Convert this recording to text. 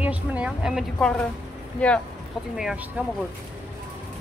Eerst meneer, en met die karren. Ja, gaat u maar eerst. Helemaal goed.